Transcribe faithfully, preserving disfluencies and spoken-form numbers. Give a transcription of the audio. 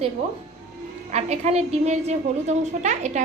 দেব। আর এখানে ডিমের যে হলুদ অংশটা এটা।